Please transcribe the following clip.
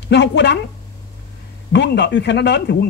Nó không có đánh. Quân đội Ukraine nó đến thì quân.